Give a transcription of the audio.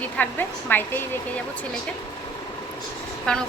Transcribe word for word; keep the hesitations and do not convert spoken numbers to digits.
থাকবে, বাড়িতেই রেখে যাবো ছেলেকে, কারণ।